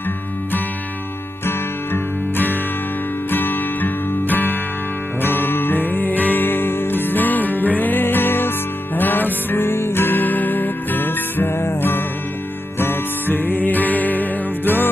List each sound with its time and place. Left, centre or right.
3.3 s music: left